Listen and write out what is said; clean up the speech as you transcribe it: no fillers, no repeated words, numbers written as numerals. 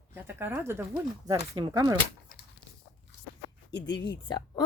Я така рада, довольна. Зараз зніму камеру. І дивіться.